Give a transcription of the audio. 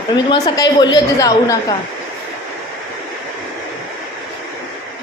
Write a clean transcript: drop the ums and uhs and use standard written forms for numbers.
पण मी तुम्हाला सकाळी बोलली होती जाऊ नका.